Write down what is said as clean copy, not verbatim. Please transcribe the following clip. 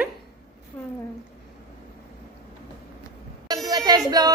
Welcome to Athar's blog.